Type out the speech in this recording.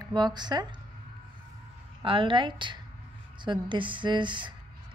Box है। All right, so this is.